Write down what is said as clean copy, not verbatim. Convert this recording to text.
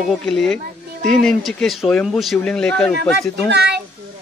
लोगों के लिए 3 इंच के स्वयंभू शिवलिंग लेकर उपस्थित हूँ।